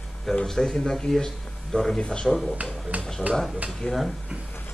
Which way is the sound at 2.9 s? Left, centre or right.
Right.